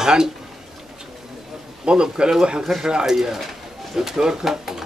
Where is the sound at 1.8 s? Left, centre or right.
Right.